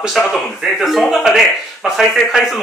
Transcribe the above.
したかと思うんですね。で、その中で、再生回数の